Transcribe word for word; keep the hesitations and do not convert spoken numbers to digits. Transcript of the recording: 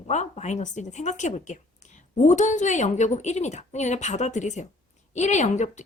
마이너스 이제 생각해 볼게요. 모든 수의 영제곱 일입니다. 그냥 그냥 받아들이세요. 일의 영제곱도.